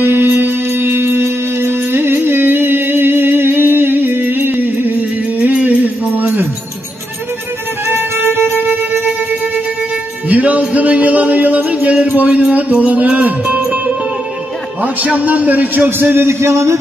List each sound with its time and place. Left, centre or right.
0.0 s music: right
5.4 s music: right
7.8 s music: right
10.2 s music: right
10.7 s a sound: right
12.5 s music: right
15.1 s a man's voice: right
16.2 s a sound: right